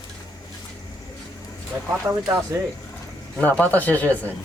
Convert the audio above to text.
পাতা আছে না, পাতা শেষ হয়েছে।